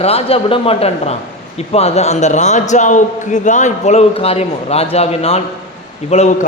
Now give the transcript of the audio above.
ராஜா விட மாட்டேன்றான். இப்போ அது அந்த ராஜாவுக்கு தான் இவ்வளவு காரியமும், ராஜாவினால் இவ்வளவு.